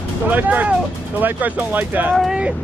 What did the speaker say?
The lifeguards don't like that. Sorry.